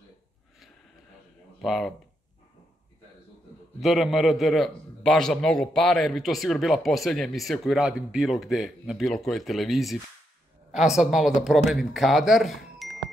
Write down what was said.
Pa, DRMR, DR, baš za mnogo para, jer bi to sigurno bila poslednja emisija koju radim bilo gde, na bilo kojoj televiziji. A sad malo da promenim kadar.